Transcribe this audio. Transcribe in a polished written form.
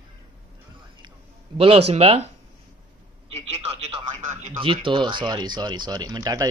बोलो वसीम भाई। जीतो, जीतो, महिंद्रा जीतो। जीतो, sorry sorry sorry, मैं टाटा।